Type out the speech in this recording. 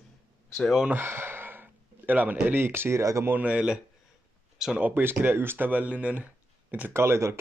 Se on elämän eliksiiri aika monelle. Se on opiskelijaystävällinen. Niitä kaljat.